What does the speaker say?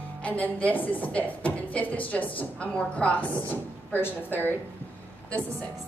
And then this is fifth, and fifth is just a more crossed version of third. This is sixth.